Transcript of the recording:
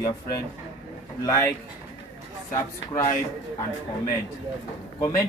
Your friend, like, subscribe and comment. Comment.